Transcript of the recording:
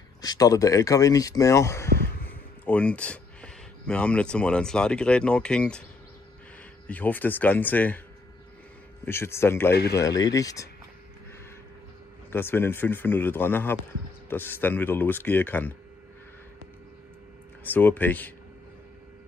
Startet der LKW nicht mehr und wir haben jetzt mal ans Ladegerät nachgehängt. Ich hoffe, das Ganze ist jetzt dann gleich wieder erledigt, dass wenn ich in 5 Minuten dran habe, dass es dann wieder losgehen kann. So ein Pech.